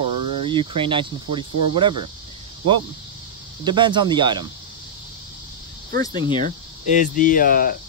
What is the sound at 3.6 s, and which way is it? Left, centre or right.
Speech, centre.